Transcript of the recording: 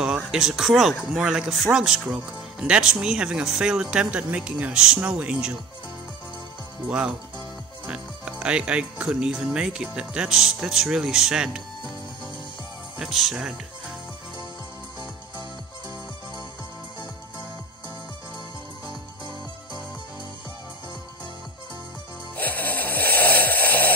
Is a croak, more like a frog's croak. And that's me having a failed attempt at making a snow angel. Wow. I couldn't even make it. That's really sad. That's sad.